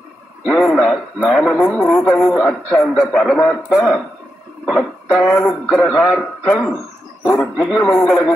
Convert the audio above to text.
ஏனால் நாமமும் ரூபமும் அற்ற அந்த பரமாத்மா பக்தானுகிரகார்த்தம் ஒரு திவ்யமங்கள.